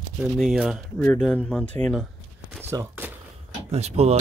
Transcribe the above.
than the Rearden Montana. So nice pull-out.